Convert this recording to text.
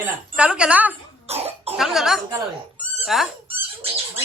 चालू केला, चालू झाला हा.